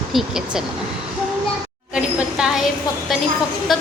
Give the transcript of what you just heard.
ठीक आहे, चला. कढीपत्ता आहे फक्त आणि फक्त.